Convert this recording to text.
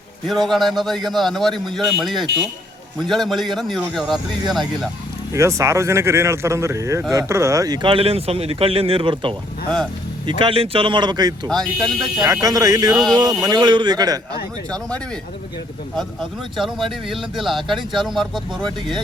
ನೀರು ಹೋಗೋಣ ಏನದ ಈಗ ಅನಿವಾರ್ಯ ಮುಂಜಾನೆ ಮಳಿ ಆಯ್ತು, ಮುಂಜಾನೆ ಮಳಿಗೆ ಏನೋ ನೀರು ಹೋಗ್ಯಾವ, ರಾತ್ರಿ ಇದೇನಾಗಿಲ್ಲ. ಈಗ ಸಾರ್ವಜನಿಕರು ಏನ್ ಹೇಳ್ತಾರಂದ್ರಿ, ಗಟ್ರ ಈ ಕಾಳಿಲಿಂದ ನೀರ್ ಬರ್ತಾವ, ಈ ಕಾಳಿಂದ ಚಾಲೂ ಮಾಡ್ಬೇಕಾಗಿತ್ತು. ಈ ಕಡೆಯಿಂದ. ಯಾಕಂದ್ರ ಇಲ್ಲಿ ಇರುದು ಮನೆಗಳು ಇರುದು ಈ ಕಡೆ. ಅದನ್ನು ಚಾಲು ಮಾಡಿವಿ, ಅದನ್ನು ಚಾಲು ಮಾಡಿವಿ, ಇಲ್ಲಂತಿಲ್ಲ. ಆ ಕಡೆಯಿಂದ ಚಾಲು ಮಾಡ್ಕೋತ ಬರುವಟ್ಟಿಗೆ.